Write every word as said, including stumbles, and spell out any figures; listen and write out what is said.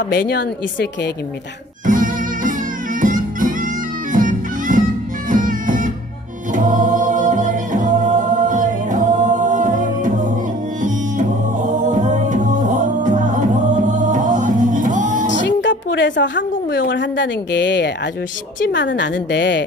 매년 있을 계획입니다. 싱가포르에서 한국 무용을 한다는 게 아주 쉽지만은 않은데.